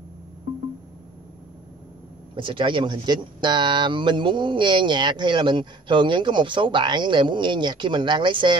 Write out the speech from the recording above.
Mình sẽ trở về màn hình chính. Mình muốn nghe nhạc hay là mình thường những có một số bạn vấn đề muốn nghe nhạc khi mình đang lái xe.